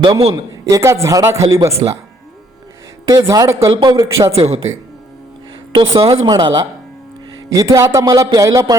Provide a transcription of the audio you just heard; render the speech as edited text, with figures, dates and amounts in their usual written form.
दमून एका झाडाखाली बसला. ते झाड कल्पवृक्षाचे होते. तो सहज म्हणाला, इथे आता मला प्यायला.